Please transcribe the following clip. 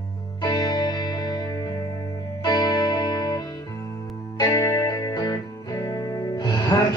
I